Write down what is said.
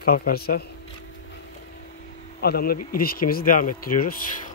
Kalkarsa adamla bir ilişkimizi devam ettiriyoruz.